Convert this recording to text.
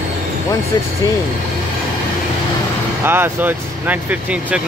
116. So it's 9:15 took.